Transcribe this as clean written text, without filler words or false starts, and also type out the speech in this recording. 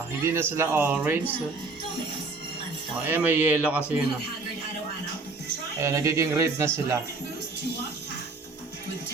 Hindi na sila orange. Oh, eh, may yellow kasi yun. Oh. Ayan, nagiging red na sila.